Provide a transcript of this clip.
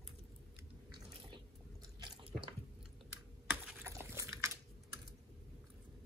(no speech)